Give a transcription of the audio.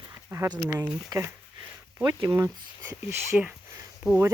Гарненьке. Потім ось іще поряд.